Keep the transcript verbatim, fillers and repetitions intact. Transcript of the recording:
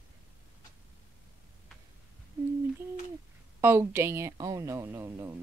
Oh, dang it. Oh, no, no, no.